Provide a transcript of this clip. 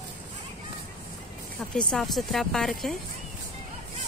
काफी साफ सुथरा पार्क है।